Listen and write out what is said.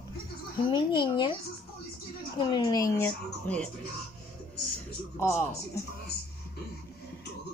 Y mi niña. Y mi niña. Mira. Oh.